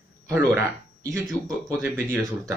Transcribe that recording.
Allora, YouTube potrebbe dire soltanto.